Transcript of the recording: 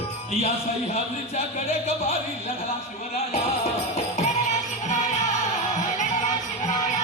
या सह्याद्रीच्या कडे कपारी लढला शिवराया. लढला शिवराया, लढला शिवराया.